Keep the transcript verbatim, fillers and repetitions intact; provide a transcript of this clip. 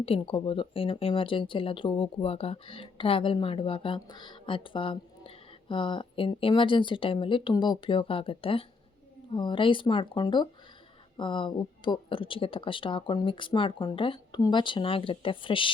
ತಿನ್ಕೋಬೋದು. ಏನು ಎಮರ್ಜೆನ್ಸಿ ಎಲ್ಲಾದರೂ ಹೋಗುವಾಗ, ಟ್ರಾವೆಲ್ ಮಾಡುವಾಗ ಅಥವಾ ಎಮರ್ಜೆನ್ಸಿ ಟೈಮಲ್ಲಿ ತುಂಬ ಉಪಯೋಗ ಆಗುತ್ತೆ. ರೈಸ್ ಮಾಡಿಕೊಂಡು ಉಪ್ಪು ರುಚಿಗೆ ತಕ್ಕಷ್ಟು ಹಾಕ್ಕೊಂಡು ಮಿಕ್ಸ್ ಮಾಡಿಕೊಂಡ್ರೆ ತುಂಬ ಚೆನ್ನಾಗಿರುತ್ತೆ, ಫ್ರೆಶ್.